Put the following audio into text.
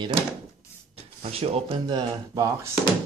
Once you open the box,